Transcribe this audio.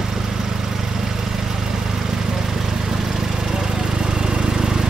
(no speech)